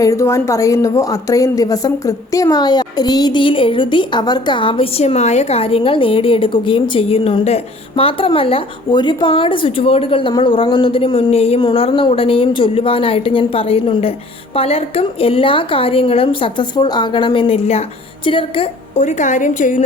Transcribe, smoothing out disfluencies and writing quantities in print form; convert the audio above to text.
എഴുതുവാൻ പറയുന്നുവോ അത്രയും ദിവസം കൃത്യമായ രീതിയിൽ എഴുതി അവർക്ക് ആവശ്യമായ കാര്യങ്ങൾ നേടിയെടുക്കുകയും ചെയ്യുന്നുണ്ട്. മാത്രമല്ല, ഒരുപാട് സ്വിച്ച് ബോർഡുകൾ നമ്മൾ ഉറങ്ങുന്നതിന് മുന്നേയും ഉണർന്ന ഉടനെയും ചൊല്ലുവാനായിട്ട് ഞാൻ പറയുന്നുണ്ട്. പലർക്കും എല്ലാ കാര്യങ്ങളും സക്സസ്ഫുൾ ആകണമെന്നില്ല. ചിലർക്ക് ഒരു കാര്യം ചെയ്യുന്ന